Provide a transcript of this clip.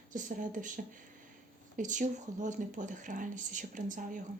Зосередивши, відчув холодний подих реальності, що пронзав його.